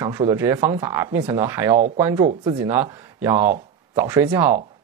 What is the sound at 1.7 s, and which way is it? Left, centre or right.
Speech, right.